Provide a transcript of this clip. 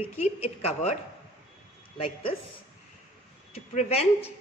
Keep it covered like this to prevent